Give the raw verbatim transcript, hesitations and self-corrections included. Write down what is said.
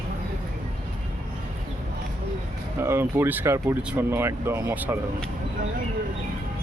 পরিষ্কার পরিচ্ছন্ন, একদম অসাধারণ।